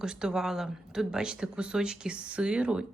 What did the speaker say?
Куштувала. Тут, бачите, кусочки сиру.